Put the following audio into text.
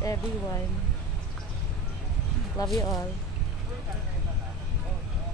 Everyone. Love you all.